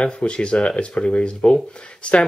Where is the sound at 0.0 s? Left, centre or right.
Left.